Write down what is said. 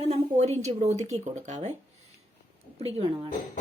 നമുക്ക് 1 ഇഞ്ച് ഇവിടെ ഒതുക്കി കൊടുക്കാവേ. പിടിക്ക് വേണോ? വേണം.